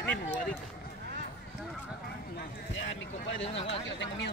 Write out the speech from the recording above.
Mismo jugadito. No, ya mi compadre es una jugada que yo tengo miedo.